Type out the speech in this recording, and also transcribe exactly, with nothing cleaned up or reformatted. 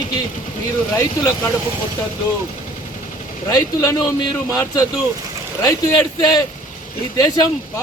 మీరు రైతుల కడుపు కొట్టద్దు, రైతులను మీరు మార్చొద్దు. రైతు ఏడిస్తే ఈ దేశం.